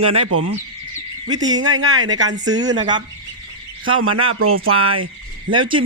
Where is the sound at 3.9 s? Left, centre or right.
Right.